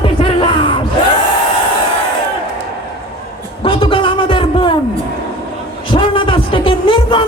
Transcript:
লাশ। গতকাল আমাদের বোন স্বর্ণা দাসকে নির্মম।